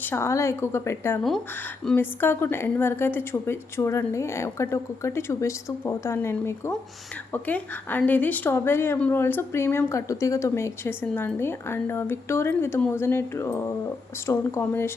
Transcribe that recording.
చాలా ఎక్కువగా పెట్టాను. మిస్ కాకుండా ఎండ్ వరకు అయితే చూడండి. ఒకటి ఒక్కొక్కటి చూపిస్తూ పోతాను నేను మీకు. ఓకే, అండ్ ఇది strawberry emeralds premium కట్టుతీగతో make చేసిందండి. And Victorian with moissanite stone combination.